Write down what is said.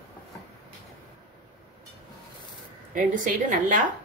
ரெண்டு சைடு நல்லா